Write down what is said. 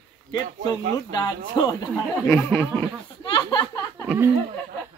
เก็บส่งรุดดากโซ่ได้